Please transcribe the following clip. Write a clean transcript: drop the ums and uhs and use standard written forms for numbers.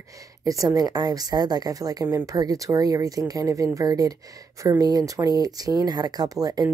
It's something I've said, like, I feel like I'm in purgatory. Everything kind of inverted for me in 2018. Had a couple of